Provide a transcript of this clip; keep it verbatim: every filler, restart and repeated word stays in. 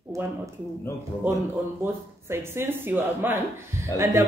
one or two No problem. on on both sides since you are a man I'll and.